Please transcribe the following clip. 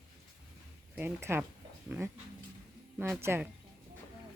แฟนคลับนะ มาจาก